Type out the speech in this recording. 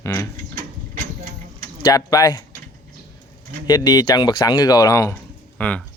จัดไป เฮ็ดดีจังบักสังคือเก่าแล้วเฮา